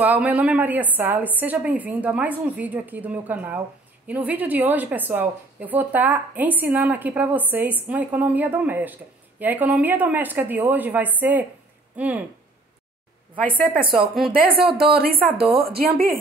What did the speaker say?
Pessoal, meu nome é Maria Sales, seja bem-vindo a mais um vídeo aqui do meu canal. E no vídeo de hoje, pessoal, eu vou estar ensinando aqui para vocês uma economia doméstica. E a economia doméstica de hoje vai ser, pessoal, um desodorizador de ambiente.